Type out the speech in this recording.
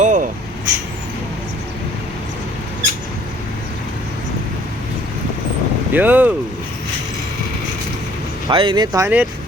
เดี๋ยว ถอยอีกนิด ถอยนิด